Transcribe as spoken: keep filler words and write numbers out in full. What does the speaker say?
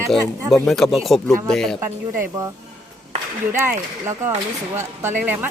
ก็บ่มันก็บ่ครบรูปแบบ ถามว่าปันปันอยู่ได้บ่ อยู่ได้แล้วก็รู้สึกว่าตอนแรกๆมัน